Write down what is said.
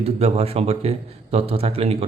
বিদ্যুৎ ব্যবহার সম্পর্কে তথ্য থাকলে নিকট।